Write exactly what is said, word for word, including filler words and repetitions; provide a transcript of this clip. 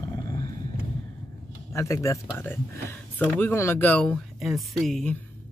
I think that's about it. So we're gonna go and see.